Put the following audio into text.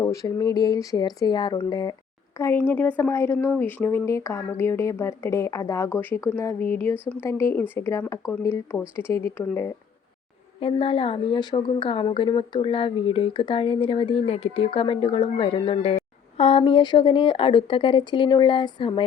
Social മീഡിയയിൽ share ചെയ്യാറുണ്ട്. കഴിഞ്ഞ ദിവസമായിരുന്നു വിഷ്ണുവിന്റെ കാമുകിയുടെ ബർത്ത്ഡേ. അതാഘോഷിക്കുന്ന വീഡിയോസും തന്റെ ഇൻസ്റ്റഗ്രാം അക്കൗണ്ടിൽ പോസ്റ്റ് ചെയ്തിട്ടുണ്ട്. എന്നാൽ ആമി അശോകും കാമുകനുമൊത്തുള്ള വീഡിയോയ്ക്ക് താഴെ നിരവധി നെഗറ്റീവ് കമന്റുകളും വരുന്നുണ്ട്. ആമി അശോകന് അടുത്ത കരച്ചിലിനുള്ള സമയം.